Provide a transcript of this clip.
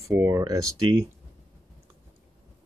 4 SD.